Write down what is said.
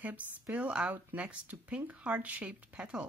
Tips spill out next to pink heart-shaped petals.